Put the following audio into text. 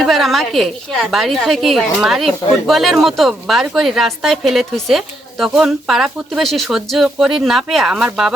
এবার আমাকে বাড়ি থেকে মারি ফুটবলের মতো বার করে রাস্তায় ফেলে থুইছে। তখন পাড়া প্রতিবেশী সহ্য করে না পেয়ে আমার বাবা।